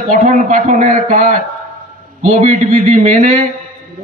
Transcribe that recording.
পঠন পাঠনের কাজ কোভিড বিধি মেনে।